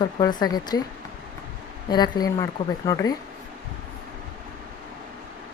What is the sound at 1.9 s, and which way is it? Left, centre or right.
Speech, centre.